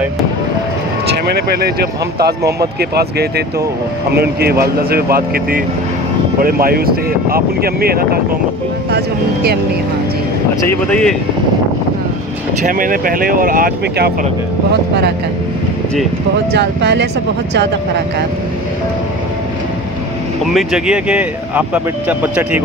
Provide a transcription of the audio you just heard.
6 महीने पहले जब हम ताज मोहम्मद के पास गए थे तो हमने उनकी वालदा से भी बात की थी, बड़े मायूस थे। आप उनकी अम्मी है ना ताज मोहम्मद की? ताज मोहम्मद की अम्मी, हाँ जी। अच्छा ये बताइए, 6 महीने पहले और आज में क्या फ़र्क है? बहुत फ़र्क है जी, बहुत ज़्यादा, पहले से बहुत ज़्यादा फ़र्क है। उम्मीद जगी है कि आपका बच्चा ठीक।